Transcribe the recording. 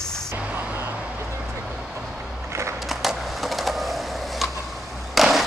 Is there a trick?